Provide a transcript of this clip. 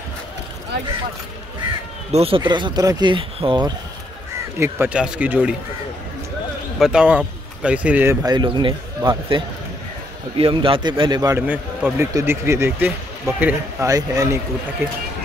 दो 17-17 के और एक 50 की जोड़ी। बताओ आप कैसे लिए भाई लोग ने बाहर से। अभी हम जाते पहले बाड़ में, पब्लिक तो दिख रही है, देखते बकरे आए हैं नहीं कोटा के।